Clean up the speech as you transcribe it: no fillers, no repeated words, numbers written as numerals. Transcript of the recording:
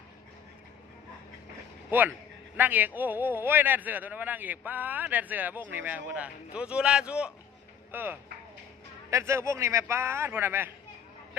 พุ้น นางเอก โอ้โห โอ้ย แดนเซอร์ตัวนั้นว่านางเอก ป๊าด แดนเซอร์วงนี่แม่ พุ้นน่ะ สู้ๆ ล่ะ สู้ เออ แดนเซอร์วงนี่แม่ ป๊าด พุ้นน่ะแม่ แ